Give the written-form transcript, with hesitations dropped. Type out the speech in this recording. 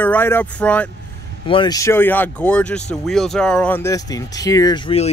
Right up front, I want to show you how gorgeous the wheels are on this. The interior is really